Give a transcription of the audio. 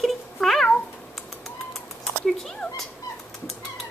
Kitty, meow. You're cute.